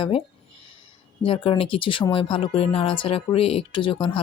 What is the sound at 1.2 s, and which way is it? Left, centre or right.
Speech, left.